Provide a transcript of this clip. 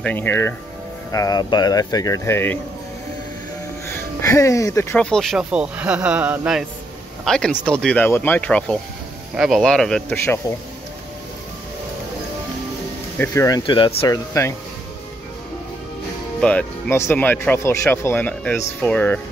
Thing here, but I figured, hey, the truffle shuffle, haha, nice. I can still do that with my truffle. I have a lot of it to shuffle, if you're into that sort of thing. But most of my truffle shuffling is for